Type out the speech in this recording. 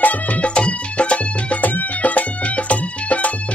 (no speech)